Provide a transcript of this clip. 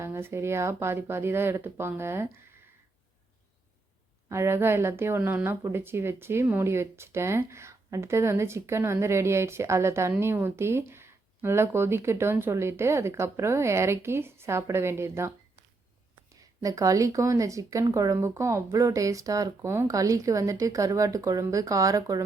சரியா பாதி பாதி தான் எடுத்துப்பாங்க. அழகாக எல்லாத்தையும் ஒன்று ஒன்றா பிடிச்சி வச்சு மூடி வச்சுட்டேன். அடுத்தது வந்து சிக்கன் வந்து ரெடி ஆயிடுச்சு. அதில் தண்ணி ஊற்றி நல்லா கொதிக்கட்டும்னு சொல்லிவிட்டு அதுக்கப்புறம் இறக்கி சாப்பிட வேண்டியது தான். இந்த களிக்கும் இந்த சிக்கன் குழம்புக்கும் அவ்வளோ டேஸ்ட்டாக இருக்கும். களிக்கு வந்துட்டு கருவாட்டு குழம்பு, காரக்குழம்பு.